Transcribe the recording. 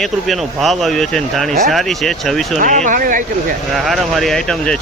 1 રૂપિયાનો ભાવ આવ્યો છે અને ધાણી સારી છે. 2601. સારી આઈટમ છે. સારા મારી આઈટમ છે.